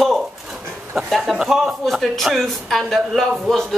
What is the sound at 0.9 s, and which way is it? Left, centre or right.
Speech, centre.